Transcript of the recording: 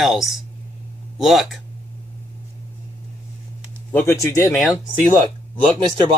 Look. Look what you did, man. See, look. Look, Mr.